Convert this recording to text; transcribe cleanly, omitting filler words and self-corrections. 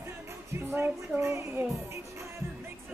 Little.